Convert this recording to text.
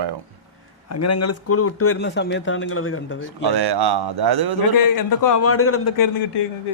അങ്ങനെ നിങ്ങൾ സ്കൂൾ വിട്ടു വരുന്ന സമയത്താണ് നിങ്ങളത് കണ്ടത്. അതെ, അതായത് നിങ്ങൾക്ക് എന്തൊക്കെ അവാർഡുകൾ എന്തൊക്കെയായിരുന്നു കിട്ടിയത്?